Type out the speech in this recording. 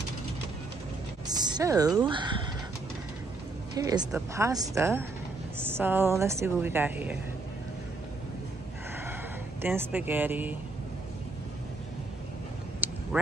So here is the pasta. So let's see what we got here. Thin spaghetti.